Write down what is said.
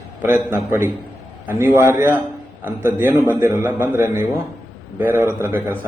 ಪ್ರಯತ್ನ ಪಡಿ. ಅನಿವಾರ್ಯ ಅಂಥದ್ದೇನು ಬಂದಿರಲ್ಲ. ಬಂದರೆ ನೀವು ಬೇರೆಯವ್ರ ಹತ್ರ ಬೇಕಾದ್ರೆ.